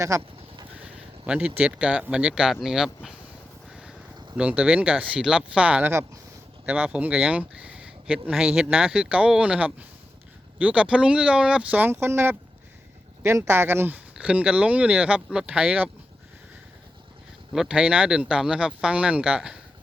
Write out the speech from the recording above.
นะครับ วันที่ 7กับบรรยากาศนี่ครับ ดวงตะเวนกับสีรับฟ้าแล้วครับ แต่ว่าผมก็ยัง เห็ดในเห็ดนาคือเก่านะครับ อยู่กับพลุงคือเก่านะครับสองคนนะครับ เปลี่ยนตากันขึ้นกันลงอยู่นี่นะครับรถไถครับ รถไถนาเดินตามนะครับฟังนั่นกะ